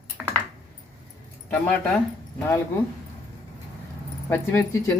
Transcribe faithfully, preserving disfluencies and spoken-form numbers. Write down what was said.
టమాటా నాలుగు, పచ్చిమిర్చి చిన్న.